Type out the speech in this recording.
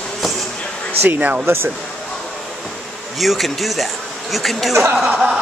See, now, listen. You can do that. You can do it.